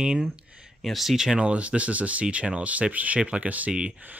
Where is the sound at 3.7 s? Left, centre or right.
Centre.